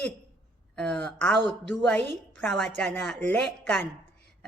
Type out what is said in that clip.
ดเอาด้วยพระวจนะและการ